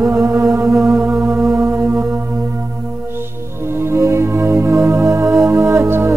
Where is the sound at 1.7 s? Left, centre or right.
Right.